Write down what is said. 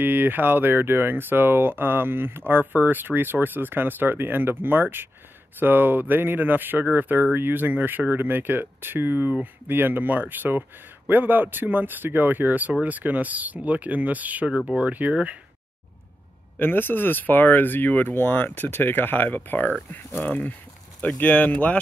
How they are doing. So our first resources kind of start at the end of March. So they need enough sugar if they're using their sugar to make it to the end of March. So we have about 2 months to go here. So we're just going to look in this sugar board here. And this is as far as you would want to take a hive apart. Again, last